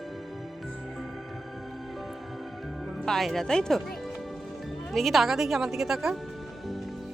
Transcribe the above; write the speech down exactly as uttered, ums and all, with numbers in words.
পায়রা, তাই তো? দেখি তাকা, দেখি আমার দিকে তাকা।